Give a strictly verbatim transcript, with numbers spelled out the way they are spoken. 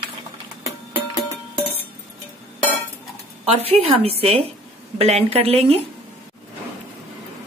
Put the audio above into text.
और फिर हम इसे ब्लेंड कर लेंगे।